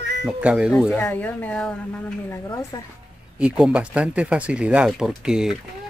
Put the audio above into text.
No cabe duda. Gracias a Dios me ha dado unas manos milagrosas. Y con bastante facilidad, porque